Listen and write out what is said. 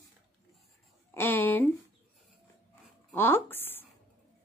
N ox.